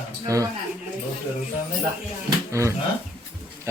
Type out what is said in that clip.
దోశ పెరుగుతుంది.